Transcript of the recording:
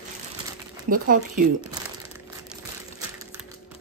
Look how cute.